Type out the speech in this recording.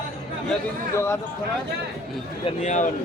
যদি যোগাযোগ করা এটা নিয়ে।